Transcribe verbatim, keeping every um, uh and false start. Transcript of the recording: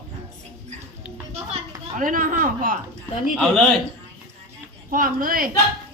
เอาเลยเนาะเฮาพ่อ ตอนนี้ เอาเลย พร้อมเลย